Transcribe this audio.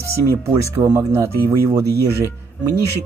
В семье польского магната и воеводы Ежи Мнишека.